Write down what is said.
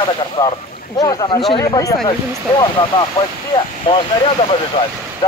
Корсар. Можно на голове поехать, можно на хвосте, можно рядом побежать.